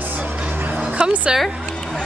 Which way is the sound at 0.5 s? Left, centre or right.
Right.